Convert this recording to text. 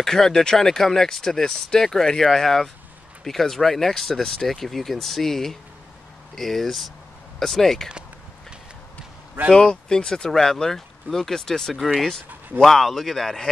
They're trying to come next to this stick right here I have, because right next to the stick, if you can see, is a snake. Rattler. Phil thinks it's a rattler. Lucas disagrees. Wow, look at that head.